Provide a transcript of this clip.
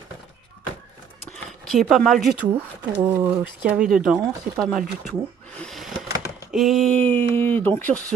Qui est pas mal du tout pour ce qu'il y avait dedans, c'est pas mal du tout. Et donc sur ce,